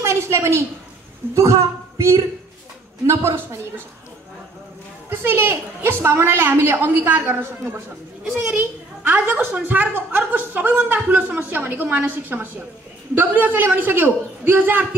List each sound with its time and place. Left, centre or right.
0.0 s a sound: right
1.3 s a woman's voice: right
5.1 s a woman's voice: right
8.2 s a child's voice: centre
9.0 s a woman's voice: right